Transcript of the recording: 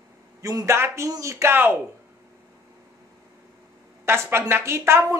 Yung dating ikaw. Tas pag nakita mo